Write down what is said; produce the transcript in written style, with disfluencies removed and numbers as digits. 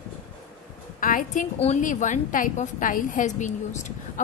I think only one type of tile has been used.